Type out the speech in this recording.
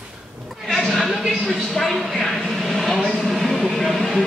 I'm looking for Spider-Man. Oh, I see two of them.